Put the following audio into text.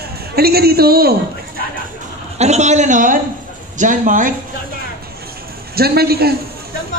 Halika dito. Ano pangalan nun? John Mark? John Mark, ika.